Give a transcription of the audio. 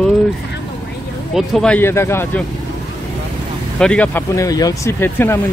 오토바이에다가 아주 거리가 바쁘네요. 역시 베트남은.